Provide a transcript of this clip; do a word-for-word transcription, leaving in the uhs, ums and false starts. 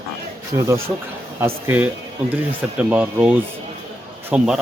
প্রিয় দর্শক, আজকে উনত্রিশে সেপ্টেম্বর রোজ সোমবার।